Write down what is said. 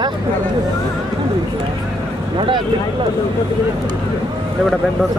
ଏ ବେଟା, ବ୍ୟାକ୍।